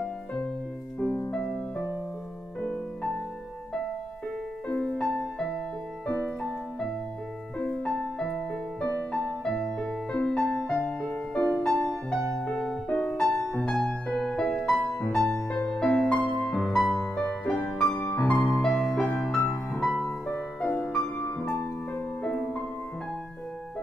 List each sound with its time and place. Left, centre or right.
0.0 s music: centre
4.6 s music: centre
7.5 s music: centre
16.8 s music: centre
17.1 s music: centre
17.9 s music: left
18.2 s music: centre
19.4 s music: left
20.6 s music: left